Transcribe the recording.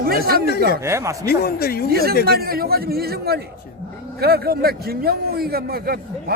왜 삽니까? 예, 맞습니다. 미군들이 6.25 때 이승만이가 요가지면 이승만이 막 김영웅이가 막.